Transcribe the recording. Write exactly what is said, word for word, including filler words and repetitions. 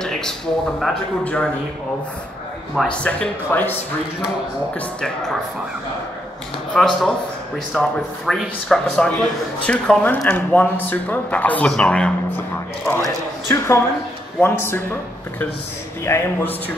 To explore the magical journey of my second place regional Orcust deck profile. First off, we start with three Scrap Recycler, two common and one super. Because, I'll flip them around. I'll flip them around. Oh, yeah. Two common, one super, because the A M was too